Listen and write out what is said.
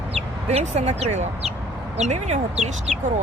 Дивимося на крила. Вони в нього трішки короткі.